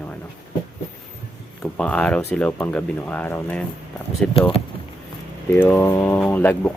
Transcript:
Yung ano, kung pang araw sila o pang gabi nung araw na yun. Tapos ito yung logbook.